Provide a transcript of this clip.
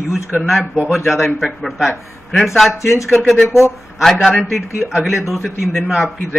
Use करना है, बहुत ज्यादा इंपैक्ट पड़ता है। फ्रेंड्स आज चेंज करके देखो, I guaranteed कि अगले 2 से 3 दिन में आपकी।